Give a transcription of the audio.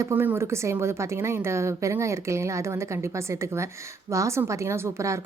எப்போவுமே முறுக்கு செய்யும்போது பார்த்தீங்கன்னா இந்த பெருங்காயம் இருக்கு இல்லைங்களா, அது வந்து கண்டிப்பாக சேர்த்துக்குவேன். வாசம் பார்த்தீங்கன்னா சூப்பராக இருக்கும்.